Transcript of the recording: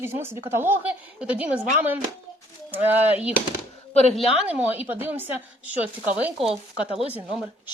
Візьму собі каталоги, і тоді ми з вами їх переглянемо і подивимося, що цікавенького в каталозі номер.